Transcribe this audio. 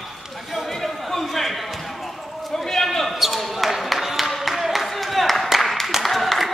Kom igen nu!